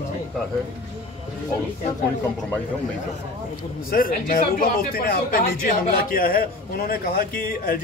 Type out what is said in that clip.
एकता है और उसको कोई कंप्रोमाइज हम नहीं कर सकते। सर, महबूबा मुफ्ती ने आप पे निजी हमला किया है। उन्होंने कहा कि।